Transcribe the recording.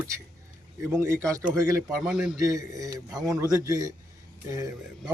করছে এবং এই কাজটা হয়ে গেলে পার্মানেন্ট যে ভাঙন রোধের যে।